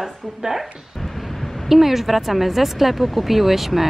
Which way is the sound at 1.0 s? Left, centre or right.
Centre.